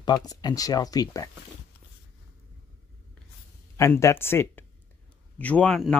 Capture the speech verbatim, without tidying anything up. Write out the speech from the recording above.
Box and share feedback. And that's it. You are now.